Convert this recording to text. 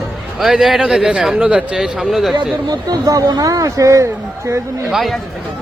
ওই যে এটা যাচ্ছে, সামনে যাচ্ছে, এই সামনে যাচ্ছে। এদের মধ্যে যাবো না, সে ভাই।